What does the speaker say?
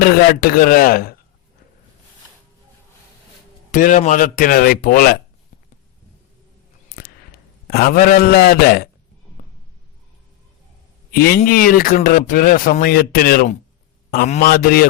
காட்டுகிற பிற மதத்தினரைப் போல அவரல்லாத எஞ்சி இருக்கின்ற பிற சமயத்தினரும் அம்மாதிரியே.